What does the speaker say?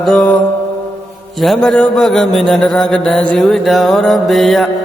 So yaṃ parūpagamena tathāgataṃ jīvitā voropeyya.